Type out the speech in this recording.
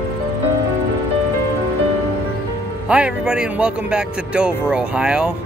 Hi everybody, and welcome back to Dover, Ohio.